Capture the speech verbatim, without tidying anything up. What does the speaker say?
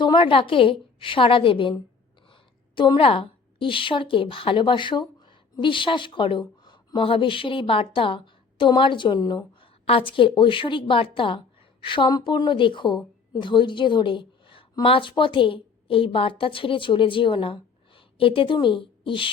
তোমার ডাকে সাড়া দেবেন। তোমরা ঈশ্বরকে ভালোবাসো, বিশ্বাস করো। মহাবিশ্বের এই বার্তা তোমার জন্য। আজকের ঐশ্বরিক বার্তা সম্পূর্ণ দেখো ধৈর্য ধরে। মাঝপথে এই বার্তা ছেড়ে চলে যেও না, এতে তুমি ঈশ্বর।